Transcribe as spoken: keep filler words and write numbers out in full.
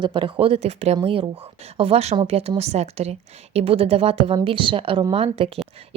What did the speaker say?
Переходити в прямий рух у вашому п'ятому секторі і буде давати вам більше романтики.